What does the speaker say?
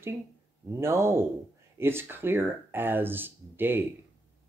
No, it's clear as day.